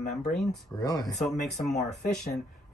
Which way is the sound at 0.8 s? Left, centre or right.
Centre.